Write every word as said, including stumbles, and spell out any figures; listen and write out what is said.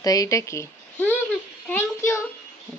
ତ ଏଇଟା কি? Thank you.